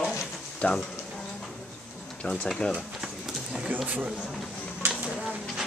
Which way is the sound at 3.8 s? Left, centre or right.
Right.